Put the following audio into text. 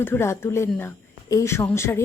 শুধু রাতুলের না, এই সংসারে।